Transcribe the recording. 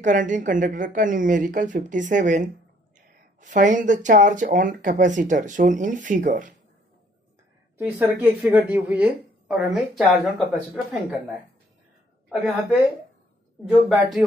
Current in conductor का numerical 57, find the charge on capacitor shown in figure. तो इस तरह की एक फिगर दी हुई है और हमें charge on capacitor find करना है। अब यहाँ पे जो बैटरी